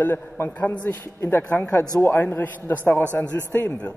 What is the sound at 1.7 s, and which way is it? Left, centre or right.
Speech, left.